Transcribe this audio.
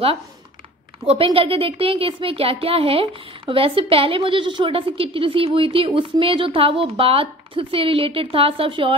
Open करके देखते हैं कि इसमें क्या क्या है। वैसे पहले मुझे जो छोटा सा किट रिसीव हुई थी उसमें जो था वो बाथ से रिलेटेड था, सब शॉवर।